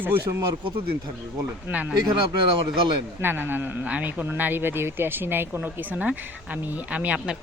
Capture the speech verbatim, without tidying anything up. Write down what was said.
বৈষম্য আর কতদিন থাকবে বলেন? না না এখানে আপনারা আমার জ্বালায়েন না। না না না না না, আমি কোনো নারীবাদী হইতে আসি নাই, কোনো কিছু না। আমি আমি আপনার।